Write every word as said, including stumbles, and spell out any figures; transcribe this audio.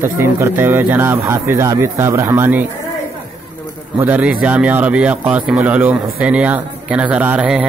तकसीम करते हुए जनाब हाफिज़ आबिद साहब रहमानी, मुदर्रिस जामिया रबिया कासिमुल उलूम हुसैनिया के नज़र आ रहे हैं।